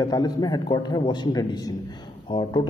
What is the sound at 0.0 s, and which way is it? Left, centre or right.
A man's voice, centre.